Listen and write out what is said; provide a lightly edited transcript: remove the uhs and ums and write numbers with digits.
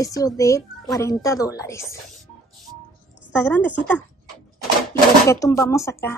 Precio de $40. Está grandecita. Y a ver qué tumbamos acá.